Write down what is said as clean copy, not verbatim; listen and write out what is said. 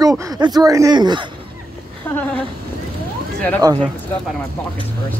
Go! It's raining! Said I have to take the stuff out of my pockets first.